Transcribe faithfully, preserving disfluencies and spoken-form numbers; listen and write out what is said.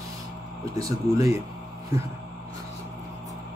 Pwede sa gulay eh.